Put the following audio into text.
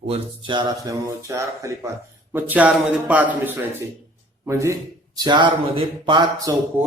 वर 4 असल्यामुळे 4, खाली 5. मग 4 मध्ये 5 मिसळायचे, म्हणजे 4 मध्ये 5 चौकोन.